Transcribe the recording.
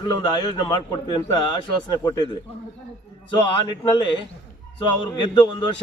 ಒಂದು ಆಯೋಜನೆ ಮಾಡಿಕೊಡ್ತೀವಿ ಅಂತ ಆಶ್ವಾಸನೆ ಕೊಟ್ಟಿದ್ವಿ. ಸೊ ಆ ನಿಟ್ಟಿನಲ್ಲಿ ಅವರು ಗೆದ್ದು ಒಂದು ವರ್ಷ.